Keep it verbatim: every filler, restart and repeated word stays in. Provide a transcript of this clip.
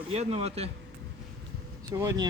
Об'єднувати. Сьогодні.